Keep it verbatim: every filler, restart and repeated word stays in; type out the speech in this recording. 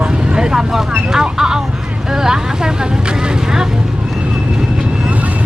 เอาเอาเอาเออเอาใส่กันเลย.